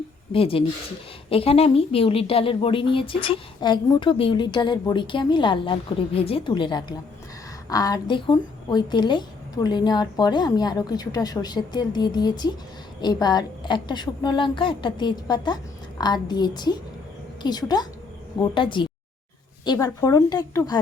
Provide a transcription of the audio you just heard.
ভেজে নিচ্ছি। এখানে আমি বিউলির ডালের বড়ি নিয়েছি। এক মুঠো বিউলির ডালের বড়িকে আমি লাল লাল করে ভেজে তুলে রাখলাম। আর দেখুন, ওই তেলে তুলে নেওয়ার পরে আমি আরও কিছুটা সর্ষের তেল দিয়ে দিয়েছি। এবার একটা শুকনো লঙ্কা, একটা তেজপাতা আর দিয়েছি কিছুটা গোটা জিরে। এবার ফোড়নটা একটু।